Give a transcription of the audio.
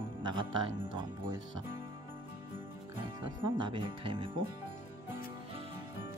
나갔다 있는 동안 뭐 했어? 그냥 있었어? 나비 넥타이 메고?